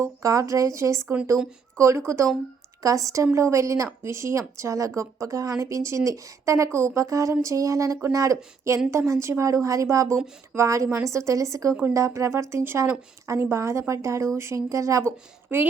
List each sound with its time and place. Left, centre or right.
0.0 s speech: right
15.4 s a woman's voice: right